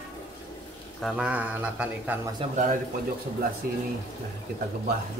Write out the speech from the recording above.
Karena anakan ikan masnya berada di pojok sebelah sini. Nah, kita gebah.